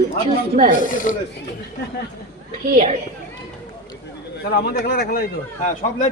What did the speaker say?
Bluetooth mode. Pair. তাহলে আমাদের খেলা খেলাই তো। হ্যাঁ, সব।